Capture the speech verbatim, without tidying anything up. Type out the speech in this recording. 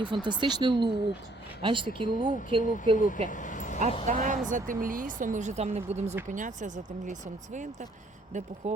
Фантастичний лук. Бачиш, такі луки, луки, луки. А там за тим лісом, ми вже там не будемо зупинятися, за тим лісом цвинтар, де поховані.